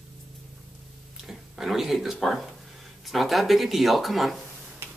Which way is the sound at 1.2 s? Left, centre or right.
Centre.